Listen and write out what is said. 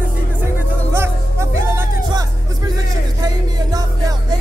Keep it secret to the plus. I'm feeling like a trust. This music shit is paying me enough now.